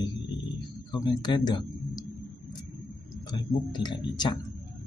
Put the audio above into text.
Không liên kết được, Facebook thì lại bị chặn.